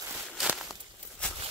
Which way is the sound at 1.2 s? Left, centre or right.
Centre.